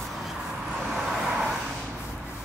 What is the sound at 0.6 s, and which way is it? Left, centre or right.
Vehicle, centre.